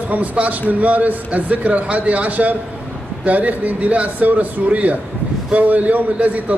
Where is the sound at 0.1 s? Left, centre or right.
Right.